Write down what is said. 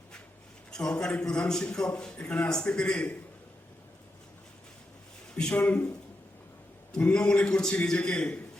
সহকারী প্রধান শিক্ষক এখানে আসতে পেরে ভীষণ ধন্য মনে করছি নিজেকে।